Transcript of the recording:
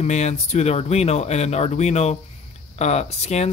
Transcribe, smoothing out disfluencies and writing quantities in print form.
Commands to the Arduino, and then Arduino scans.